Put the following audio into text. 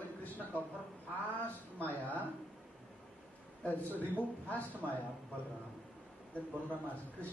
When Krishna cover fast Maya, so remove fast Maya of Balaram, then Balaram asked Krishna.